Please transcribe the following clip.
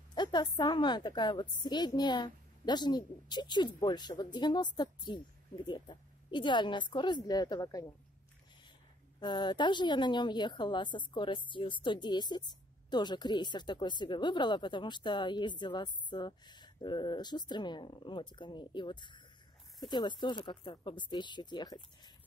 Это самая такая вот средняя, даже не чуть-чуть больше, вот 93 где-то. Идеальная скорость для этого коня. Также я на нем ехала со скоростью 110. Тоже крейсер такой себе выбрала, потому что ездила с шустрыми мотиками. И вот хотелось тоже как-то побыстрее чуть-чуть ехать.